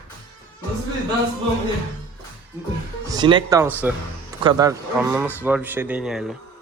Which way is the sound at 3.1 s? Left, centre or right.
Centre.